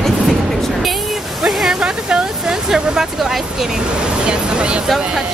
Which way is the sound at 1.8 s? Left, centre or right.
Right.